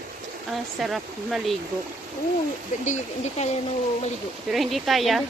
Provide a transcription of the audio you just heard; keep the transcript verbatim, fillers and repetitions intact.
Ang sarap maligo. Oo, hindi, hindi kaya nang maligo. Pero hindi kaya.